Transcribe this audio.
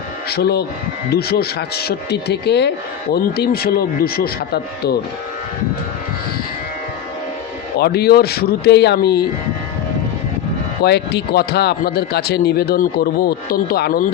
শ্লোক 267 থেকে অন্তিম শ্লোক 277। অডিওর শুরুতেই আমি কয়েকটি কথা আপনাদের কাছে নিবেদন করব। অত্যন্ত আনন্দের।